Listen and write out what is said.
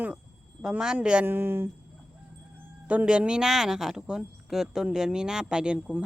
ประมาณเดือน ต้นเดือนมีนานะคะ ทุกคนเกิดต้นเดือนมีนาปลายเดือนกุม